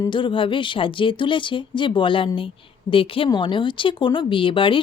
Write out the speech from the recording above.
সুন্দরভাবে সাজিয়ে তুলেছে যে বলার নেই। দেখে মনে হচ্ছে কোনো বিয়েবাড়ির।